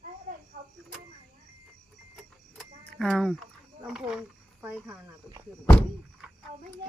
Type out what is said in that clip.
เอา ลำโพงไฟข้างหน้าไปขึ้น เขาไม่แย